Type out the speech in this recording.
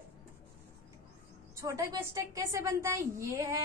छोटा question tag कैसे बनता है? ये है।